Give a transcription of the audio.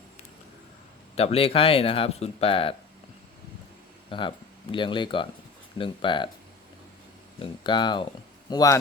จับเลขให้นะครับ 08 นะครับ เรียงเลขก่อน 18 19 เมื่อวาน